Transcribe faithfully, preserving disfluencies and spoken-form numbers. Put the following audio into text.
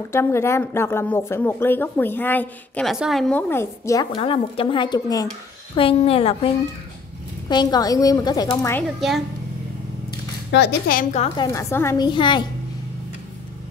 một trăm gam, đọt là một phẩy một ly, gốc mười hai. Cây mã số hai mươi mốt này giá của nó là một trăm hai mươi ngàn. Khoen này là khoen khoen còn y nguyên, mình có thể câu máy được nha. Rồi tiếp theo em có cây mã số hai mươi hai.